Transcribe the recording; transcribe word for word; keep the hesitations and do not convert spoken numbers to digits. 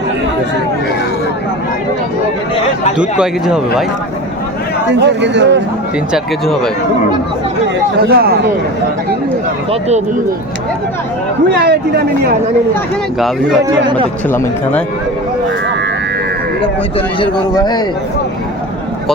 দুধ কয় কেজি হবে ভাই? তিন চার কেজি হবে। তিন চার কেজি হবে। গাভী বাছুর আমরা দেখছিলাম এখানে। এটা পঁয়তাল্লিশের গরু ভাই।